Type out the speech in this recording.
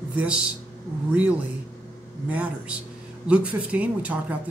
This really matters. Luke 15, we talked about